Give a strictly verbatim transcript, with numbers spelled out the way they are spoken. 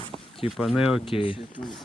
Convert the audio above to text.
Типа не окей.